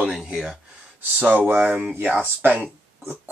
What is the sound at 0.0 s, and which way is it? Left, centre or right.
Speech, centre.